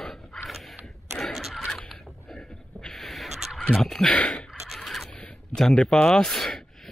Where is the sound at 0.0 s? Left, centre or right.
Centre.